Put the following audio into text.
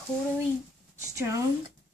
Totally strong.